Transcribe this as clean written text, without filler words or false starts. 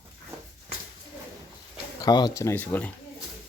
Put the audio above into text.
খাওয়া হচ্ছে না কিছু করে।